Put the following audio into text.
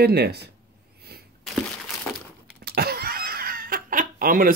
Goodness. I'm going to